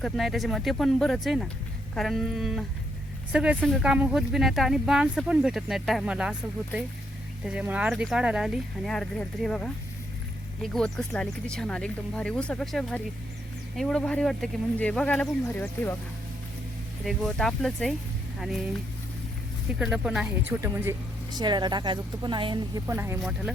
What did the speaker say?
नाही, त्याच्यामुळे ते पण बरंच आहे ना, कारण सगळे संघ कामं होत बी नाहीत आणि माणसं पण भेटत नाहीत टायमाला, असं होतंय. त्याच्यामुळे अर्धी काढायला आली आणि अर्धी राहिली. तर हे बघा, हे गवत कसलं आले, किती छान आले, एकदम भारी, ऊसापेक्षा भारी. एवढं भारी वाटतं की म्हणजे बघायला पण भारी वाटते बघा. तर हे गवत आपलंच आहे आणि तिकडलं पण आहे छोटं, म्हणजे शेळ्याला टाकायचं पण आहे आणि हे पण आहे मोठ्याला.